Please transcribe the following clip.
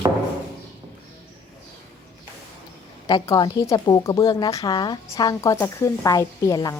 แต่ก่อนที่จะปูกระเบื้องนะคะ ช่างก็จะขึ้นไปเปลี่ยนหลัง